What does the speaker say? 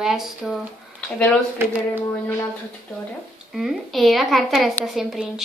Questo. E ve lo spiegheremo in un altro tutorial. E la carta resta sempre in